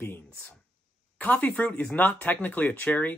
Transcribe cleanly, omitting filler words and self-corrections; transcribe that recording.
Beans. Coffee fruit is not technically a cherry.